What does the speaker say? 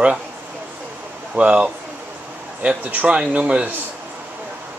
Well, after trying numerous